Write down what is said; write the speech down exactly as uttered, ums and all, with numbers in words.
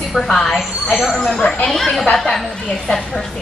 Super high. I don't remember anything about that movie except her.